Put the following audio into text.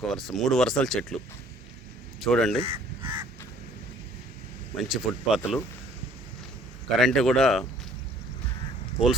వరుస, మూడు వరుసల చెట్లు చూడండి. మంచి ఫుట్పాత్లు, కరెంటు కూడా పోల్స్.